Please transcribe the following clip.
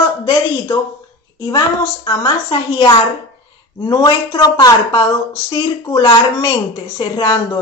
Dedito y vamos a masajear nuestro párpado circularmente, cerrando.